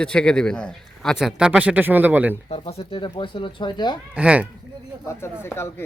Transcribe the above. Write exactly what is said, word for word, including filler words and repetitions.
ছেঁকে দিবেন। হ্যাঁ। আচ্ছা, তার পাশেরটা সম্বন্ধে বলেন। তার পাশে এটা বয়স হলো ছয়টা। হ্যাঁ। বাচ্চা দিছে কালকে।